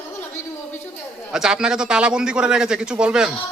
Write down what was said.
আচ্ছা, আপনাকে তো তালাবন্দি করে রেখেছে, কিছু বলবেন?